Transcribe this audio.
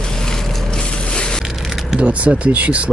20 числа.